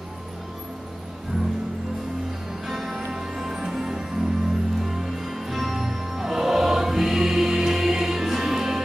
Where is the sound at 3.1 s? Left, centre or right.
Centre.